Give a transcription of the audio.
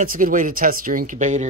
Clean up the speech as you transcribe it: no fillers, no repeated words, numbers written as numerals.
It's a good way to test your incubator.